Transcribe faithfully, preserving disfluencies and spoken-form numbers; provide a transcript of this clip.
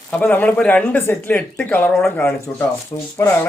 അപ്പൊ നമ്മളിപ്പോ രണ്ട് സെറ്റിൽ എട്ട് കളറോളം കാണിച്ചു കേട്ടോ. സൂപ്പറാണ്.